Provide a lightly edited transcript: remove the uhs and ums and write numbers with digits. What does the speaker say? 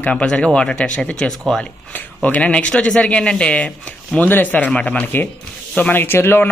కంపల్సరీగా water test అయితే చేసుకోవాలి. ఓకేనా. నెక్స్ట్ వచ్చేసరికి ఏంటంటే మందులు ఇస్తారనమాట మనకి. సో మనకి చెరువులో ఉన్న